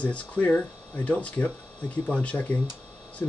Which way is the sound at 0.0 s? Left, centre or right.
Left.